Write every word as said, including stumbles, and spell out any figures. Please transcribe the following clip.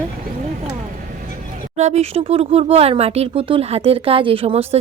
বিষ্ণুপুর ঘুরবো আর মাটির পুতুল, হাতের কাজ, এই সমস্ত।